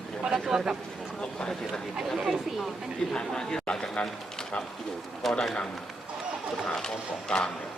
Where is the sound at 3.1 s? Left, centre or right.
Centre.